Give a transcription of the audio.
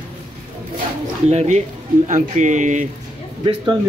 Aunque ves todo el